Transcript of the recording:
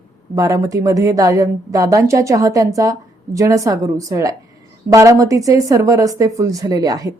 बारामतीमध्ये दादांच्या चाहत्यांचा जनसागर उसळलाय. बारामतीचे सर्व रस्ते फुल झालेले आहेत.